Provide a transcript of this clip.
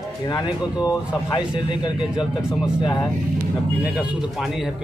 गिनाने को तो सफाई से लेकर के जल तक समस्या है, न पीने का शुद्ध पानी है।